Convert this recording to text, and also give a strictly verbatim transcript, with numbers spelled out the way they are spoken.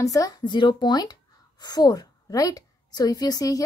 Answer zero point four, right? So if you see here.